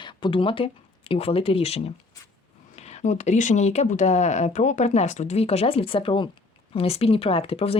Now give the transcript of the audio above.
Подумати і ухвалити рішення. Ну, от рішення, яке буде про партнерство. Двійка жезлів — це про спільні проекти, про